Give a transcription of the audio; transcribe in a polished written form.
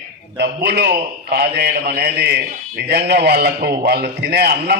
డబ్బులు కాజేయడం అనేది నిజంగా వాళ్లకు వాళ్ళు తినే అన్నం.